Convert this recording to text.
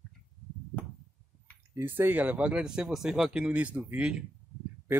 Isso aí, galera. Vou agradecer vocês logo aqui no início do vídeo.